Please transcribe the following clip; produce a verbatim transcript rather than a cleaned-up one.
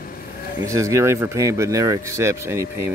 He says get ready for payment, but never accepts any payment.